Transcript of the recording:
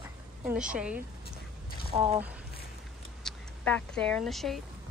In the shade, all back there in the shade.